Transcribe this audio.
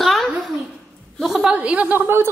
Nog niet. Iemand nog een boterham?